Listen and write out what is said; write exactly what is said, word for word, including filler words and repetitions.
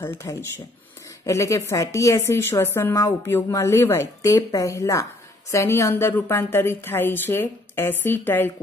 થાય છે. એટલે કે ફેટી એસિડ શ્વસનમાં ઉપયોગમાં લેવાય તે પહેલા શેની અંદર રૂપાંતરિત થાય છે? એસિટાઇલ.